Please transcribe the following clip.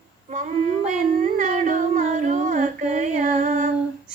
మమ్మెన్నడు మరువకయా.